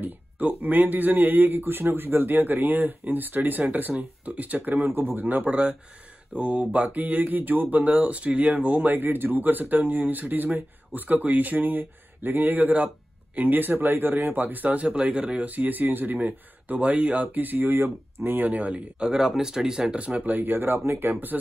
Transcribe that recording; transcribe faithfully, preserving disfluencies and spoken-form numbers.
तो main reason यही है कि कुछ ना कुछ गलतियां करी हैं इन स्टडी सेंटर्स ने, तो इस चक्कर में उनको भुगतना पड़ रहा है। तो बाकी ये कि जो बंदा ऑस्ट्रेलिया में वो माइग्रेट जरूर कर सकता है उन यूनिवर्सिटीज़ में, उसका कोई इश्यू नहीं है। लेकिन ये कि अगर आप इंडिया से अप्लाई कर रहे हैं, पाकिस्तान से अप्लाई कर रहे हो C S C university में, तो भाई आपकी सी ओ ई अब नहीं आने वाली है। अगर आपने स्टडी सेंटर्स में अप्लाई किया, अगर आपने कैंपसेस।